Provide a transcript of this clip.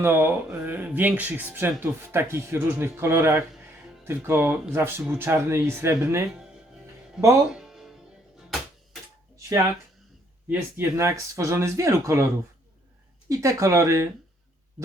Większych sprzętów w takich różnych kolorach, tylko zawsze był czarny i srebrny, bo świat jest jednak stworzony z wielu kolorów i te kolory.